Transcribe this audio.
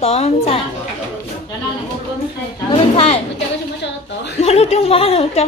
Tao không sai. Nó bên sai. Nó lúc trong mà.